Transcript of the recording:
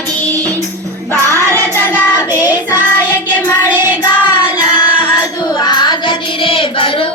ಭಾರತದ ಬೇಸಾಯಕ್ಕೆ ಮಳೆಗಾಲ, ಅದು ಆಗದಿರೆ ಬರುವ.